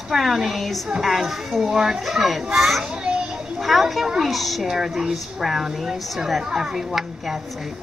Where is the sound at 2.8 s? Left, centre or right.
Centre.